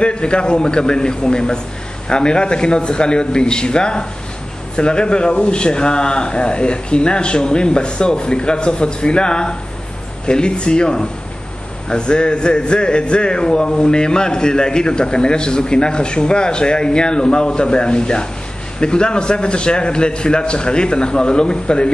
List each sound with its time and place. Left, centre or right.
0.0 s speech: left